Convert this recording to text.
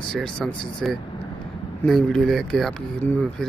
State सन से नई video लेके आपकी खिदमत में फिर।